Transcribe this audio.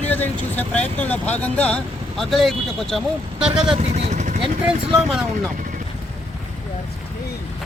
సూర్యోదయం చూసే ప్రయత్నంలో భాగంగా అగ్గలయ్యగుట్టకు వచ్చాము. కదా, దీని ఎంట్రన్స్లో మనం ఉన్నాం.